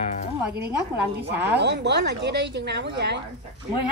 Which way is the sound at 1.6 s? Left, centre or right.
Right.